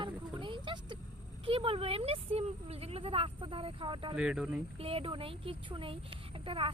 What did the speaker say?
ঘুগনি, just কি বলবো, এমনি সিম্পল, যেগুলোতে রাস্তার ধারে খাওয়াটা। প্লেটও নেই। প্লেটও নেই, কিচ্ছু নেই, একটা।